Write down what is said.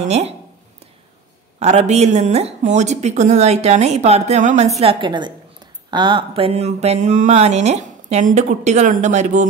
അറബിയിൽ നിന്ന് മോചിപ്പിക്കുന്നതായിട്ടാണ് ഈ പാഠത്തിൽ നമ്മൾ മനസ്സിലാക്കേണ്ടത്. ആ പെൺമാനിന് രണ്ട് കുട്ടികളുണ്ട് മരുഭൂമി.